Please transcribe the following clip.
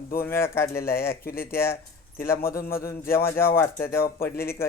दोन वेळा काढलेलं आहे. ॲक्च्युली तिला मधून मधून जेव्हा जेव्हा वाटतं तेव्हा पडलेली.